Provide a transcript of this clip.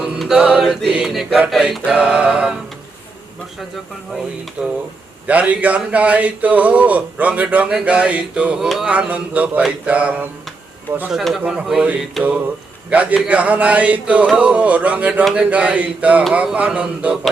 সুন্দর দিন কাটাইতাম। বর্ষা যখন হইতো, জারি গান গাইতো, রঙে ডঙে গাইতো, আনন্দ পাইতাম। বর্ষা যখন হইতো, গাজির গান আইতো, রঙে ডঙে গাইতাম, আনন্দ।